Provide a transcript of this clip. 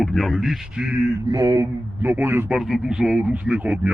Odmian liści, no bo jest bardzo dużo różnych odmian.